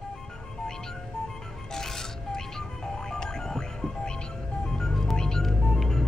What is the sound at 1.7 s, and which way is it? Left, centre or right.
Music, centre.